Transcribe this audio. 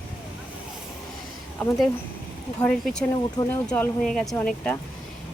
আমাদের ঘরের পিছনে উঠোনেও জল হয়ে গেছে অনেকটা।